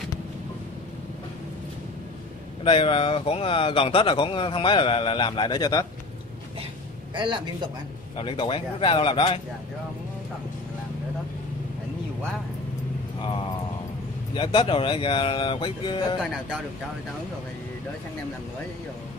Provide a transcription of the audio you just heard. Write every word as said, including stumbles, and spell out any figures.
Đây khoảng gần Tết là khoảng tháng mấy là, là, là làm lại để cho Tết. Cái làm liên tục anh. Làm liên tục ấy, dạ. Ra đâu làm đó. Dạ, chứ không cần làm nữa đó. Tại nhiều quá. Ờ. Dạ Tết rồi phải Tết coi nào cho được cho cho ứng rồi thì đợi sang năm làm nữa chứ.